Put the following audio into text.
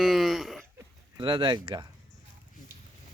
দেখ গা।